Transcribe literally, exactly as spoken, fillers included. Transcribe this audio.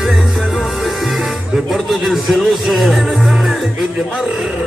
De parte del celoso, el de Mar.